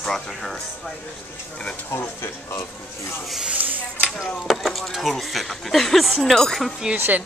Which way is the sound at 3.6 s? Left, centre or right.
Right.